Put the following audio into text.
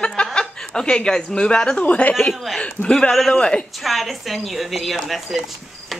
Okay, guys, move out of the way. Move out of the way. Try to send you a video message.